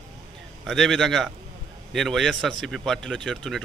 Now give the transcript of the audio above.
అదేవిధంగా నేను వైఎస్ఆర్సీపీ పార్టీలో చేరుతున్నటువంటి.